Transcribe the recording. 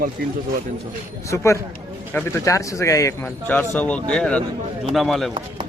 300, 325. Super. अभी तो 400 से गया एक माल. 400 वो गया ना, जूना माल है वो.